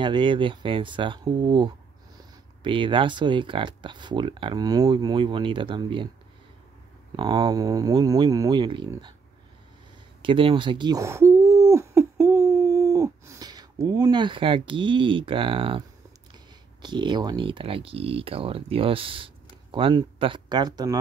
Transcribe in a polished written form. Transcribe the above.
De defensa. Pedazo de carta full art, muy muy bonita también. No, muy muy muy linda. ¿Qué tenemos aquí? Una Hakika. Qué bonita la Kika, por Dios. Cuántas cartas no.